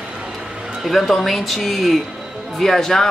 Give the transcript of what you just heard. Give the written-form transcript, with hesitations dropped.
Eventualmente viajar.